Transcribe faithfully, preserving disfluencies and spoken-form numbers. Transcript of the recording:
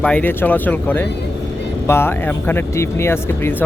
বাইরে চলাচল করে বা এমখানের ট্রিপ নিয়ে আজকে প্রিন্স।